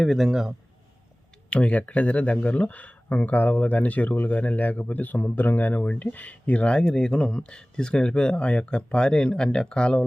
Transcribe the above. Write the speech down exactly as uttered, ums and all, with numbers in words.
విధంగా మీకు ఎక్కడైనా సరే దగ్గరలో కాలువలు కానీ, చెరువులు కానీ, లేకపోతే సముద్రం కానీ ఉంటే ఈ రాగి రేకును తీసుకుని వెళ్ళిపోయి ఆ యొక్క పారే అంటే ఆ కాలువలో.